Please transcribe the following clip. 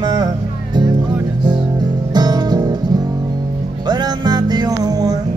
But I'm not the only one.